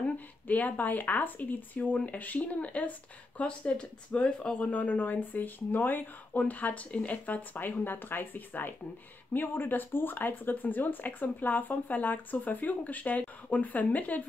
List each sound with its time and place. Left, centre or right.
0.0 s speech: left
3.7 s speech: centre
4.6 s speech: left